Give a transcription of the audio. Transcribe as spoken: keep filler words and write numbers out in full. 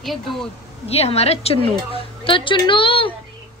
ये दूध, ये हमारा चुन्नू। तो चुन्नू।